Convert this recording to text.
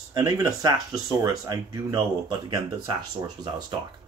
And even a Shastasaurus I do know of, but again, the Shastasaurus was out of stock.